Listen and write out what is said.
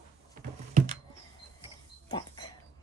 Так.